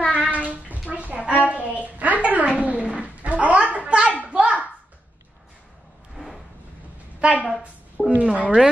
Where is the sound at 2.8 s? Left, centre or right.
Right.